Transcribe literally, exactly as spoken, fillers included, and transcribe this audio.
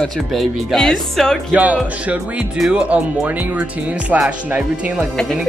Such a baby, guys. He's so cute. Yo, should we do a morning routine slash night routine, like living